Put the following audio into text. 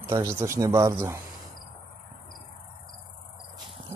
Także coś nie bardzo.